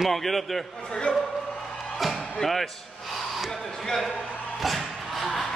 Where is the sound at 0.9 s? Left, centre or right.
Left.